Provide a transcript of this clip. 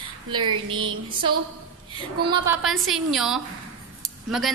Learning. So, kung mapapansin nyo, maganda.